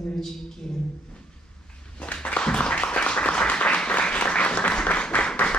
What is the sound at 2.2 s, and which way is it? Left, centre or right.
Applause, left.